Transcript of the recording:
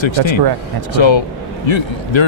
That's correct. That's correct. So there.